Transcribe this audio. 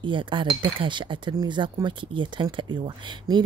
Iya ƙara daka shi a turmi, za kuma ki iya tankaɗewa. Ni.